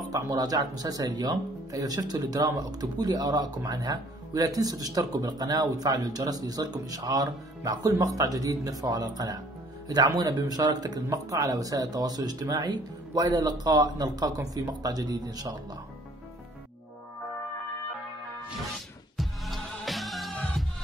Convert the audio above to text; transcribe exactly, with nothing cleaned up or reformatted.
مقطع مراجعة مسلسل اليوم، فإذا شفتوا الدراما اكتبوا لي آرائكم عنها، ولا تنسوا تشتركوا بالقناة وتفعلوا الجرس ليصلكم إشعار مع كل مقطع جديد نرفعه على القناة. ادعمونا بمشاركتك المقطع على وسائل التواصل الاجتماعي، وإلى اللقاء، نلقاكم في مقطع جديد إن شاء الله.